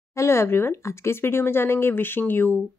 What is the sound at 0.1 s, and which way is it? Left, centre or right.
Speech, left.